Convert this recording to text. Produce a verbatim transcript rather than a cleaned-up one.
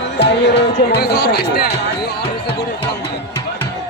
দাঁড়িয়ে রয়েছে মঞ্চের সামনে।